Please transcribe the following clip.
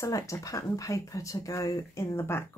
Select a pattern paper to go in the background.